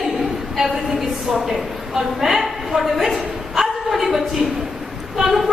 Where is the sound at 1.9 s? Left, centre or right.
Centre.